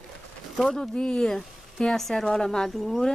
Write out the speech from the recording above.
Todo dia tem a acerola madura.